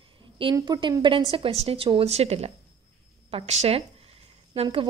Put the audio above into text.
Input impedance question ചോദിച്ചിട്ടില്ല, പക്ഷേ നമുക്ക്.